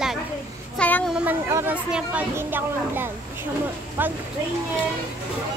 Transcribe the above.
Sayang naman oras niya pag hindi ako mag-vlog. Pag